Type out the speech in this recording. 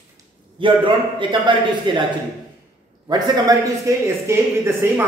You have drawn a comparative scale actually. What is a comparative scale? A scale with the same